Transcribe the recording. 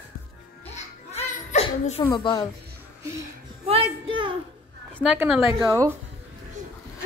Film this from above. What the? He's not gonna let go.